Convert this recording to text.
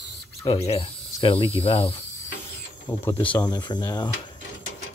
Oh yeah, it's got a leaky valve. We'll put this on there for now.